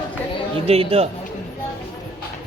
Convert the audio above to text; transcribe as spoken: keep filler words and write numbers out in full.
ಇದು ಇದು.